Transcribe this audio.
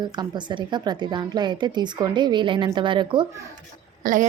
కంపల్సరీగా ప్రతి దాంట్లో అయితే తీసుకోండి వీలైనంత వరకు. అలాగే.